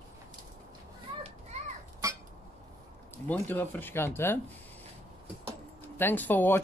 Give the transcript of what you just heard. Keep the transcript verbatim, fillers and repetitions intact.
Muito refrescante, hein? Thanks for watching.